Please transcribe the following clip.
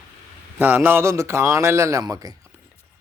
ആ എന്നാൽ അതൊന്ന് കാണലല്ലേ നമുക്ക്.